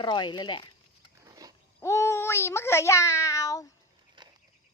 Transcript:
ร่อยเลยแหละ อุ้ยมะเขือยาว